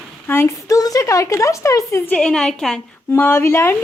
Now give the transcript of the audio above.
Hangisi dolacak arkadaşlar sizce en erken? Maviler mi?